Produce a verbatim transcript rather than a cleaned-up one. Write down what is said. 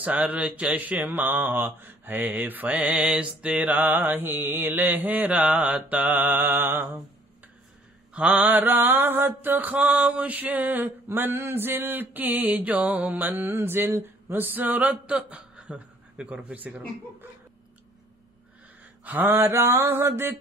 Sir चश्मा है फैज़ तेरा ही लहराता। हाँ राहत खामोश मंजिल की जो मंजिल नुसरत। करो फिर से करो। हाँ राहत।